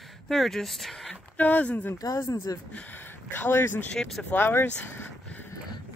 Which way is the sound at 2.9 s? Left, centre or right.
Left.